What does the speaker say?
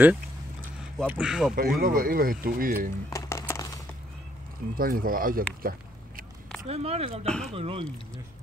Ua pupu, ua pupu. ʻIlo he tuʻi ē. Mfani fakaʻaia kita. Ko e mare kau tama ko e loi.